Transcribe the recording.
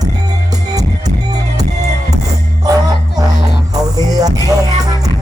เขาเดือน